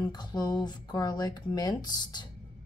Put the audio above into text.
Clove garlic minced.